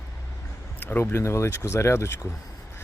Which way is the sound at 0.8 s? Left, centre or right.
Left.